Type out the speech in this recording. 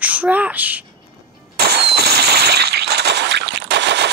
Trash.